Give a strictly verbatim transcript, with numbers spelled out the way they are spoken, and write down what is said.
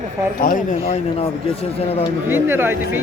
Farkı Aynen aynen abi. Geçen sene de aynı fiyat. bin liraydı.